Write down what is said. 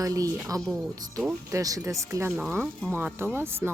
Олії або оцту, теж іде скляна, матова з.